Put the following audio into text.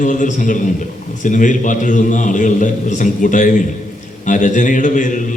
പറയുന്നൊരു സംഘടനയുണ്ട്. സിനിമയിൽ പാട്ടെഴുതുന്ന ആളുകളുടെ ഒരു കൂട്ടായ്മയാണ്. ആ രചനയുടെ പേരിലുള്ള.